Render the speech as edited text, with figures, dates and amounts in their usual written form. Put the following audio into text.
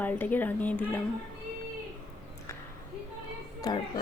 গালটাকে রাঙিয়ে দিলাম। তারপর।